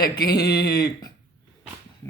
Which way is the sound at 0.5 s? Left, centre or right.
Centre.